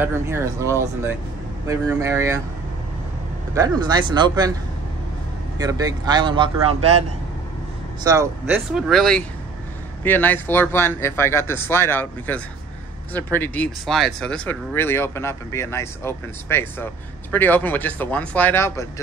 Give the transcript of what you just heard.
Bedroom here as well as in the living room area. The bedroom is nice and open. You got a big island walk around bed. So this would really be a nice floor plan if I got this slide out, because this is a pretty deep slide. So this would really open up and be a nice open space. So it's pretty open with just the one slide out, but